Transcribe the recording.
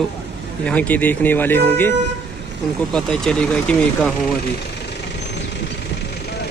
यहाँ के देखने वाले होंगे उनको पता ही चलेगा कि मैं कहाँ हूँ अभी।